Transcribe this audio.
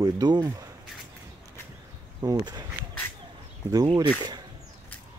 Дом. Вот. Дворик.